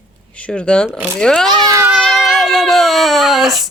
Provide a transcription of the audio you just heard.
Şuradan alıyor. Aa, olamaz.